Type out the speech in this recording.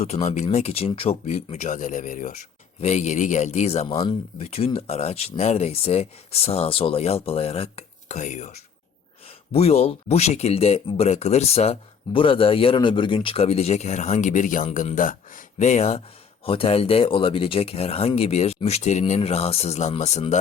Tutunabilmek için çok büyük mücadele veriyor. Ve yeri geldiği zaman bütün araç neredeyse sağa sola yalpalayarak kayıyor. Bu yol bu şekilde bırakılırsa burada yarın öbür gün çıkabilecek herhangi bir yangında veya otelde olabilecek herhangi bir müşterinin rahatsızlanmasında.